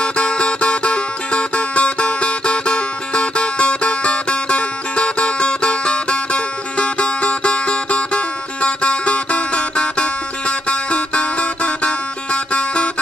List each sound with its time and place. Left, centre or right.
0.0 s music: left